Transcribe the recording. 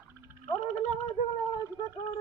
Oro kaliang itu, kaliang itu,